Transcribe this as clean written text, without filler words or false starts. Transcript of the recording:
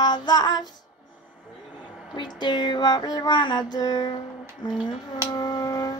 Our lives. We do what we wanna do.